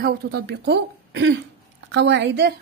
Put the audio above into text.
وتطبقوا قواعده.